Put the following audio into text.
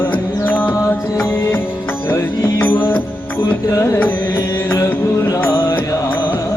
सजीव पुतळे रघुराया.